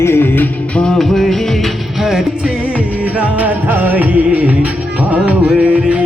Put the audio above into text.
बावरी हरची Radhai बावरी.